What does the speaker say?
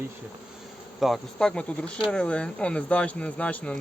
Так, ось так ми тут розширили, ну, незначно, незначно.